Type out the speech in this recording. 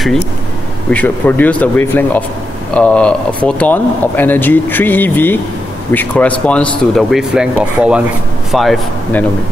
3, which will produce the wavelength of a photon of energy 3 eV, which corresponds to the wavelength of 415 nanometer.